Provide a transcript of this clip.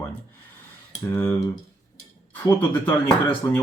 Фото, детальні креслення.